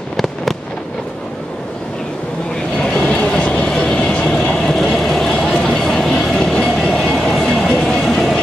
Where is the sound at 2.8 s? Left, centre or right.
Centre.